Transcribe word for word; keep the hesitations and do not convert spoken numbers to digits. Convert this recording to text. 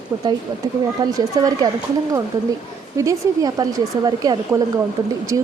పోతాయి. వర్తక వ్యాపారాలు చేసేవారికి అనుకూలంగా ఉంటుంది. విదేశీ వ్యాపారాలు చేసేవారికి అనుకూలంగా ఉంటుంది. జీవిత.